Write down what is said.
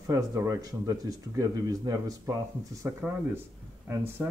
First direction, that is together with nervus splanchnicus sacralis, and